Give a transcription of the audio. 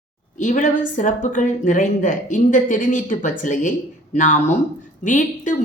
இவ்வளவு சிறப்புகள் நிறைந்த இந்த திருநீற்று பச்சிலையை நாமும் வீட்டு